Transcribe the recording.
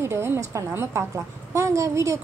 வீடியோவையும் மிஸ் பண்ணாமல் பார்க்கலாம். வாங்க வீடியோ.